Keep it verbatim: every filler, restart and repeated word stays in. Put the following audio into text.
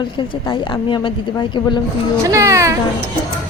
খেলছে, তাই আমি আমার দিদিভাইকে বললাম তুইও দাঁড়া।